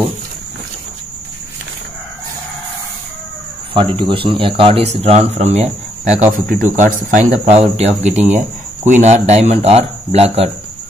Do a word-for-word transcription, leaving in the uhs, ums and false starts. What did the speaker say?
forty-two question. A card is drawn from a pack of fifty-two cards. Find the probability of getting a queen or diamond or black card.